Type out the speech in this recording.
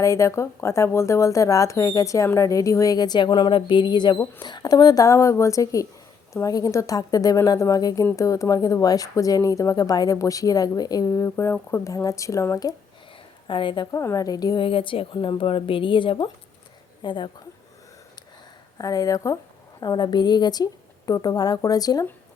আর এই দেখো, কথা বলতে বলতে রাত হয়ে গেছে, আমরা রেডি হয়ে গেছি, এখন আমরা বেরিয়ে যাব। আর তোমাদের দাদাভাই বলছে কি, তোমাকে কিন্তু থাকতে দেবে না, তোমার কিন্তু বয়স পুজেনি, তোমাকে বাইরে বসিয়ে রাখবে, এইভাবে করে খুব ভেঙাচ্ছিল আমাকে। আর এই দেখো আমরা রেডি হয়ে গেছি, এখন আমরা বেরিয়ে যাব। এই দেখো, আর এই দেখো আমরা বেরিয়ে গেছি, টোটো ভাড়া করেছিলাম।